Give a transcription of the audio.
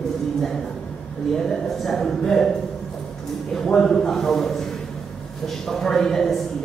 ديالنا حنا. لهذا أفتح الباب للإخوان والأخوات باش يطرحوا علينا أسئلة.